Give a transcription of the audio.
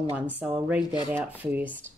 One, so I'll read that out first.